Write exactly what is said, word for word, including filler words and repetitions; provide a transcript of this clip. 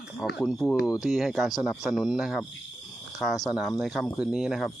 ขอบคุณผู้ที่ให้การสนับสนุนนะครับ คาสนามในค่ำคืนนี้นะครับ